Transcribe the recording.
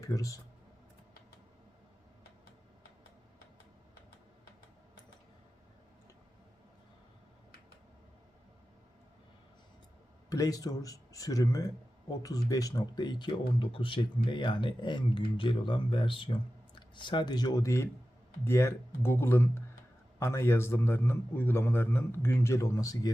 Yapıyoruz. Play Store sürümü 35.2.19 şeklinde, yani en güncel olan versiyon. Sadece o değil, diğer Google'ın ana yazılımlarının, uygulamalarının güncel olması gerekiyor.